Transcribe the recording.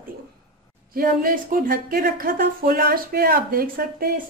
जी हमने इसको ढक के रखा था फुल आंच पे, आप देख सकते हैं।